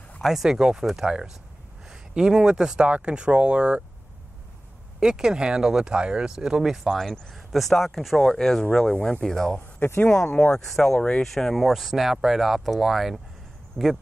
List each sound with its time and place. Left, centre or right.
0.2 s speech: centre; by 3.8 s right
5.0 s speech: centre
7.0 s speech: centre
9.8 s speech: left
10.3 s speech: left
11.3 s speech: centre
13.8 s speech: left